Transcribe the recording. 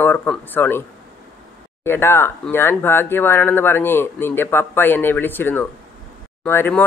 ഓർക്കും സോണി. എടാ, ഞാൻ ഭാഗ്യവാനാണെന്ന് പറഞ്ഞ് നിന്റെ പപ്പ എന്നെ വിളിച്ചിരുന്നു. മരുമോൾ.